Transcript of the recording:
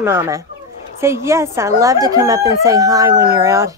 Mama. Say, yes, I love to come up and say hi when you're out.